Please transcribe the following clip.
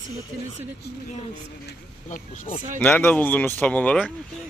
Tenezzül etmemek lazım. Nerede buldunuz tam olarak?